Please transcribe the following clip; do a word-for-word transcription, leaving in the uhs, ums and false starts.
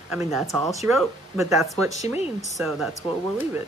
I mean, that's all she wrote, but that's what she means. So that's what we'll leave it.